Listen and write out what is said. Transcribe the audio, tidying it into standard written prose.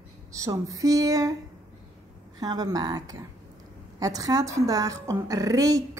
Som 4 gaan we maken. Het gaat vandaag om.